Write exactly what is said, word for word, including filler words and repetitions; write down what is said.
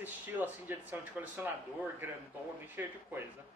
Estilo assim de edição de colecionador, grandona e cheio de coisa.